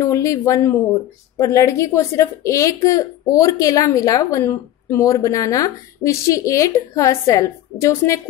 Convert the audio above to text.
Only one more, पर लड़की को सिर्फ एक और केला मिला, one more banana which she ate herself, जो उसने।